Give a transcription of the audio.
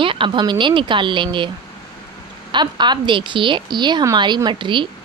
अब हम इन्हें निकाल लेंगे। अब आप देखिए, ये हमारी मटरी।